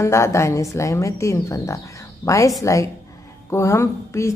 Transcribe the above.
फंदा, दाहिनी सिलाई में 3 फंदा। बाईं सिलाई को हम पीछे।